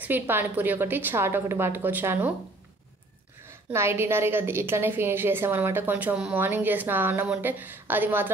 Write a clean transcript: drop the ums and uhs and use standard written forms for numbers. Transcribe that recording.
Sweet panipuri ఒకటి, chat ఒకటి పట్టుకొచ్చాను. Night dinner ఇక ఇట్లనే ఫినిష్ చేసామన్నమాట. కొంచెం మార్నింగ్ చేసిన అన్నం ఉంటే అది మాత్రం.